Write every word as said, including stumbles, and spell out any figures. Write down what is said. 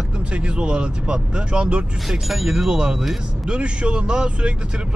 Baktım sekiz dolara tip attı. Şu an dört yüz seksen yedi dolardayız. Dönüş yolunda sürekli trip.